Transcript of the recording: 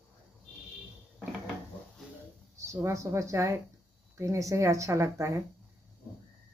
सुबह सुबह चाय पीने से ही अच्छा लगता है।